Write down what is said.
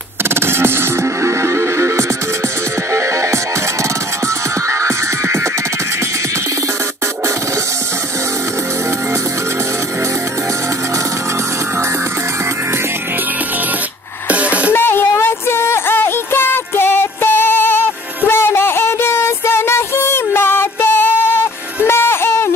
迷わず追いかけて笑えるその日まで前。